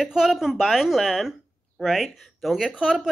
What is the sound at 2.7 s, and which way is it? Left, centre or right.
Speech, centre.